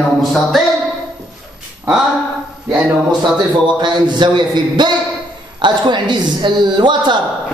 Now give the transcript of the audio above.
مستطيل، لأنه مستطيل فهو قائم الزاوية في B. غتكون عندي الوتر.